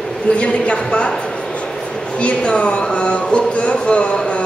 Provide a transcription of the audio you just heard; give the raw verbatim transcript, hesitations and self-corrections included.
Qui nous vient des Carpates, qui est un euh, auteur. Euh,